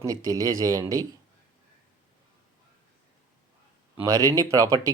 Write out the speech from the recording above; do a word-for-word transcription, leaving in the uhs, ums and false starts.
తెలియజేయండి. మరిన్ని ప్రాపర్టీ.